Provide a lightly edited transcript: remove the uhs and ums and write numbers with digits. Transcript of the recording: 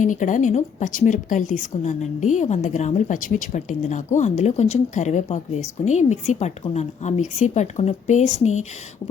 ఇక్కడ నేను పచ్చిమిరపకాయలు తీసుకున్నానండి. 100 గ్రాములు పచ్చిమిర్చి పట్టింది నాకు. అందులో కొంచెం కరివేపాకు వేసుకుని మిక్సీ పట్టుకున్నాను. ఆ మిక్సీ పట్టుకున్న పేస్ట్ని ఇప్పుడు